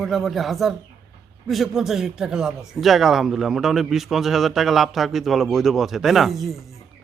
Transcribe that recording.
মোটামুটি হাজার 20-50 টাকা লাভ আছে। যাক আলহামদুলিল্লাহ, মোটামুটি 20-50 হাজার টাকা লাভ থাকলেই তো ভালো বৈধ পথে, তাই না? জি জি।